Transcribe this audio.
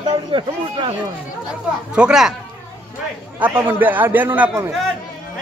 છોકરા આપા મને આ બેનું આપો. મેં.